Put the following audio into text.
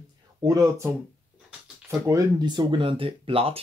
Oder zum Vergolden die sogenannte